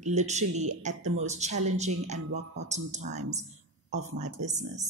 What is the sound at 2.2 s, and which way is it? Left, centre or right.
Speech, right.